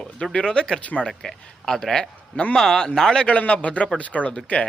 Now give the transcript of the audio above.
ದುಡ್ಡಿರೋದೇ ಖರ್ಚು ಮಾಡೋಕ್ಕೆ. ಆದರೆ ನಮ್ಮ ನಾಳೆಗಳನ್ನು ಭದ್ರಪಡಿಸ್ಕೊಳ್ಳೋದಕ್ಕೆ.